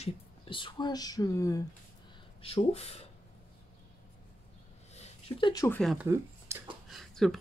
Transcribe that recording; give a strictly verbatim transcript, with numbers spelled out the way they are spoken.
Soit je chauffe, je vais peut-être chauffer un peu, parce que le